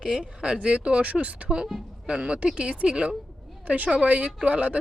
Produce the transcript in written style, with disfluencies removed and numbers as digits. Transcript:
আর যেহেতু অসুস্থ জন্ম থেকেই ছিল, তাই সবাই একটু আলাদা।